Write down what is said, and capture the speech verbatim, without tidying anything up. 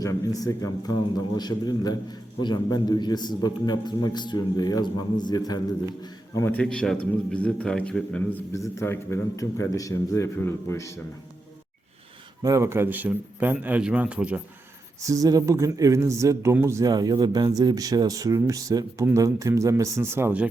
Hocam Instagram kanalından ulaşabilirler. Hocam ben de ücretsiz bakım yaptırmak istiyorum diye yazmanız yeterlidir. Ama tek şartımız bizi takip etmeniz. Bizi takip eden tüm kardeşlerimize yapıyoruz bu işlemi. Merhaba kardeşlerim, ben Ercüment Hoca. Sizlere bugün evinizde domuz yağı ya da benzeri bir şeyler sürülmüşse bunların temizlenmesini sağlayacak